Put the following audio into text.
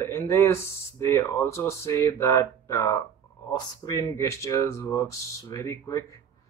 In this, they also say that off-screen gestures works very quick.